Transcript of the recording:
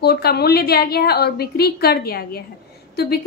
Coat का मूल्य दिया गया है और बिक्री कर दिया गया है। तो बिक्री।